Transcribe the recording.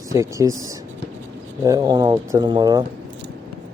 8 ve 16 numara.